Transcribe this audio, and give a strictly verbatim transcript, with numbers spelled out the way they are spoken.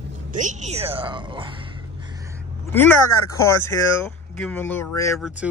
Damn. You know I gotta cause hell. Give him a little rev or two.